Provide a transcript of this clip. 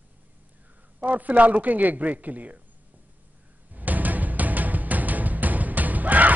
और फिलहाल रुकेंगे एक ब्रेक के लिए।